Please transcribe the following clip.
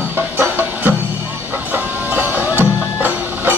(no speech)